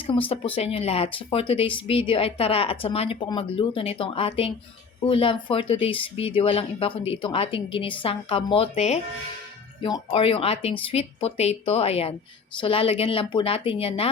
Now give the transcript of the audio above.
Kamusta po sa inyong lahat? So for today's video ay tara at samahan niyo po akong magluto nitong ating ulam for today's video. Walang iba kundi itong ating ginisang kamote or yung ating sweet potato. Ayan. So lalagyan lang po natin yan.